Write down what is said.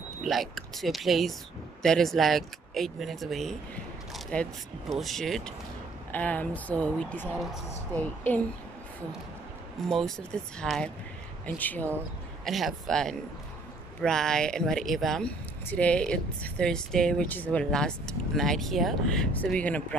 like to a place that is like 8 minutes away. That's bullshit. So we decided to stay in for most of the time and chill and have fun, braai and whatever. Today it's Thursday, which is our last night here, so we're gonna braai.